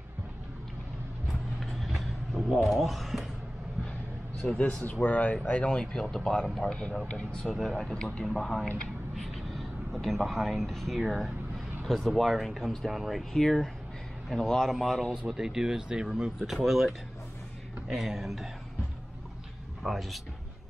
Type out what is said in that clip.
The wall. So this is where I'd only peeled the bottom part of it open so that I could look in behind here, because the wiring comes down right here. And a lot of models, what they do is they remove the toilet, and I just